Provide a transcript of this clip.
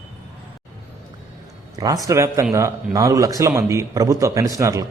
రాష్ట్ర వ్యాప్తంగా 4 లక్షల మంది ప్రభుత్వ పెన్షనర్లకు.